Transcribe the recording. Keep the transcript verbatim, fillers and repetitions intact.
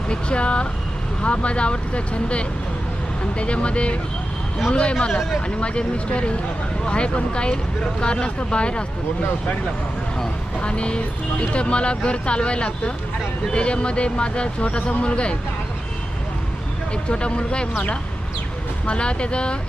रिक्षा हा माझा आवडतीचा छंद आहे आणि त्याच्यामध्ये मुलगा आहे मला आणि माझे मिस्टर आहे, पण काही कारणास्तव बाहेर असतात. हां. आणि इथं मला घर चालवायला लागतं. त्याच्यामध्ये माझा छोटासा मुलगा आहे, एक छोटा मुलगा आहे मला. मला त्याचं.